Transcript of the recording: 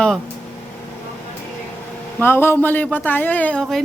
Oh. Mawaw mali pa tayo eh. Okay.